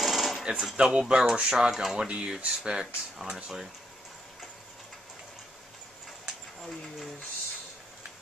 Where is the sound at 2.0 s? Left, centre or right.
Right.